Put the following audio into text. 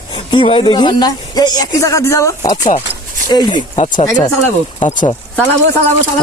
কি ভাই দেখি? না, এই একই জায়গা দিয়ে যাবো। আচ্ছা। এই যে। আচ্ছা। চালাবো। আচ্ছা। চালাবো চালাবো চালাবো।